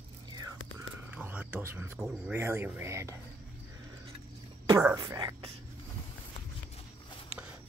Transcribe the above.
Yeah, I'll let those ones go really red. Perfect.